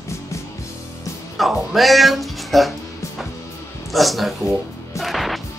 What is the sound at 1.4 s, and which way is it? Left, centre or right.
Speech, centre.